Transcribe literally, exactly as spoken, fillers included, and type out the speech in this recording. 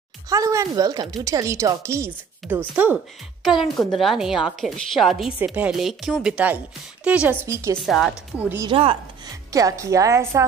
Hello and welcome to Telly Talkies. दोस्तों, करण कुंद्रा ने आखिर शादी से पहले क्यों बिताई तेजस्वी के साथ पूरी रात? क्या किया ऐसा?